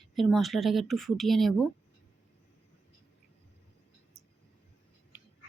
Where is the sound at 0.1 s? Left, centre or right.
Centre.